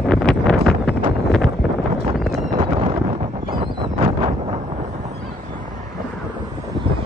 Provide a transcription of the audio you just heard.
(no speech)